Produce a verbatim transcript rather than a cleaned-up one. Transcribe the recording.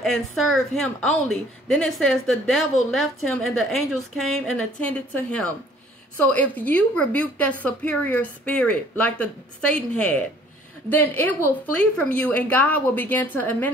And serve him only. Then it says the devil left him and the angels came and attended to him. So if you rebuke that superior spirit like the Satan had, then it will flee from you and God will begin to administer.